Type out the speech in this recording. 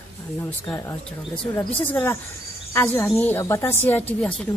नमस्कार चढाउँदछु। र विशेष गरेर आज हामी बतासिया टिबी हस्पिटल।